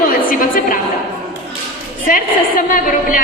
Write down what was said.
Молодці, бо це правда. Серце саме виробляє.